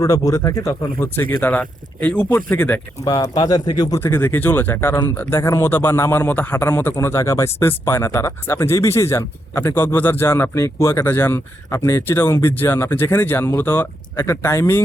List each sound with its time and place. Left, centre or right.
0.0 s speech: left
3.0 s speech: left
4.0 s speech: left